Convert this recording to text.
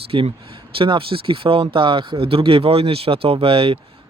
Czy na wszystkich frontach II wojny światowej.